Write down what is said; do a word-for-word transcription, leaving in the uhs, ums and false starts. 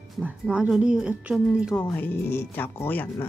嗱，買咗呢一樽呢個係雜果仁啊。